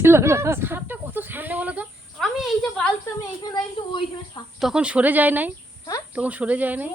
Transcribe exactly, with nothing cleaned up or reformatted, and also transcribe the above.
সাপটা কত সামনে বলো তো, আমি এই যে বালতি, আমি এইখানে দাঁড়িয়ে, ওইখানে সাপ। তখন সরে যায় নাই? হ্যাঁ? তখন সরে যায় নাই?